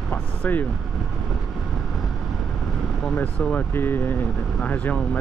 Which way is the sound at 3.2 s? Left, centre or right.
Centre.